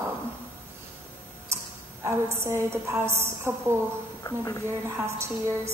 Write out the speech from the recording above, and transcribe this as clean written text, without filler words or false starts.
I would say the past couple, maybe year and a half, 2 years.